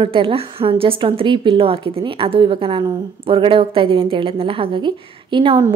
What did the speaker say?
ನೋಡ್ತಾ ಇಲ್ಲ, ಜಸ್ಟ್ ಒಂದು 3 ಪಿಲ್ಲೋ ಹಾಕಿದ್ದೀನಿ. ಅದು ಇವಾಗ ನಾನು ಹೊರಗಡೆ ಹೋಗ್ತಾ ಇದ್ದೀವಿ ಅಂತ ಹೇಳಿದ್ನಲ್ಲ, ಹಾಗಾಗಿ ಇನ್ನು ಒಂದು.